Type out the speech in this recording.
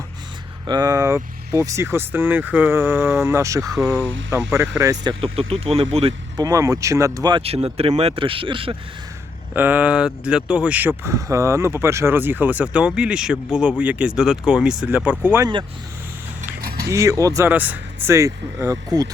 По всіх остальних наших там перехрестях. Тобто тут вони будуть, по-моєму, чи на 2, чи на 3 метри ширше. Для того, щоб, ну, по-перше, роз'їхалися автомобілі, щоб було якесь додаткове місце для паркування. І от зараз цей кут.